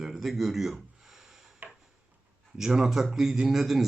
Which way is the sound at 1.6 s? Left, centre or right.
Right.